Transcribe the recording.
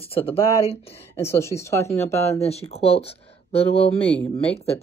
To the body. And so she's talking about, and then she quotes little old me, make the